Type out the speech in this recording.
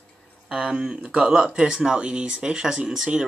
They've got a lot of personality, these fish. As you can see, they're